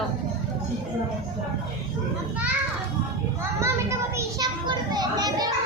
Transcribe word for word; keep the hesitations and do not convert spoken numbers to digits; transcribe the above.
মাম্মা, এটা বাবা হিসাব করবে।